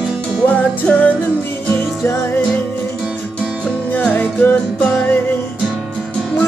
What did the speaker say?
ว่าเธอนั้นมีใจ มันง่ายเกินไป